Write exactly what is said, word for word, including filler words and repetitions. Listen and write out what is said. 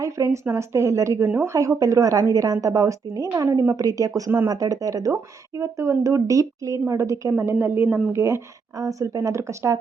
Hi friends, ನಮಸ್ತೆ ಎಲ್ಲರಿಗೂ. I hope ಎಲ್ಲರೂ ಆರಾಮಿದ್ದೀರಾ ಅಂತ ಭಾವಿಸ್ತೀನಿ. ನಾನು ನಿಮ್ಮ ಪ್ರೀತಿಯ ಕುಸುಮ ಮಾತಾಡ್ತಾ ಇರೋದು. ಇವತ್ತು ಒಂದು ಡೀಪ್ ಕ್ಲೀನ್ ಮಾಡೋದಕ್ಕೆ ಮನೆಯಲ್ಲಿ ನಮಗೆ ಸ್ವಲ್ಪ ಏನಾದರೂ ಕಷ್ಟ.